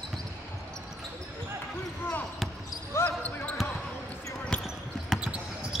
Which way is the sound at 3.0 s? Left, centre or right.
Centre.